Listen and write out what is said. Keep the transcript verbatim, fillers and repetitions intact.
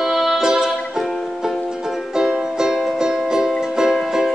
(no speech)